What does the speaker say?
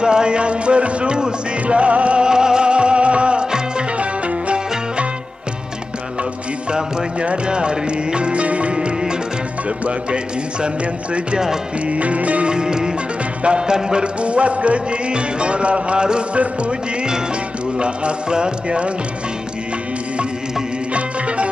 Yang bersusila. Jikalau kita menyadari sebagai insan yang sejati, takkan berbuat keji, moral harus terpuji, itulah akhlak yang tinggi.